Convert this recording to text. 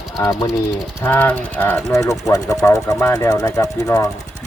มื้อนี้ทางหน่วยรบกวนกระเป๋าก็มาแล้วนะครับพี่น้อง